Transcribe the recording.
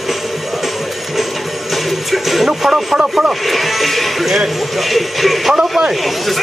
ایہنوں پھڑو، پھڑو، پھڑو۔ پھڑو بھائی۔